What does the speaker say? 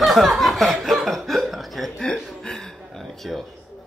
오케이. 아, 귀여워.